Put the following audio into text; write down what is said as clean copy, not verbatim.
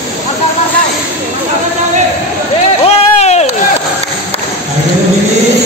Wow.